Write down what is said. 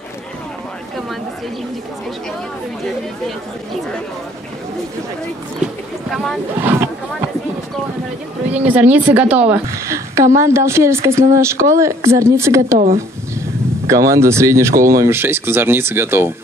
Команда средней Музыкинской школы к проведению мероприятия «Зарница» готова. Команда средней школы номер 1 к проведению «Зарницы» готова. Команда Алферьевской основной школы к «Зарнице» готова. Команда средней школы номер 6 к «Зарнице» готова.